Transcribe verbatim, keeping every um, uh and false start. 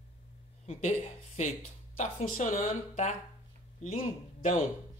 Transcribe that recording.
Perfeito. Tá funcionando, tá lindão.